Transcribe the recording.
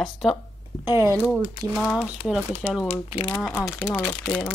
Questo è l'ultima, spero che sia l'ultima, anzi non lo spero.